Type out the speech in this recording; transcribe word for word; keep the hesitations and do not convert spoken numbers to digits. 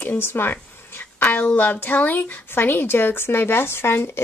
And smart. I love telling funny jokes. My best friend